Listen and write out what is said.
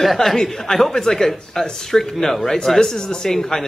I mean, I hope it's like a strict no, right? So this is the same kind of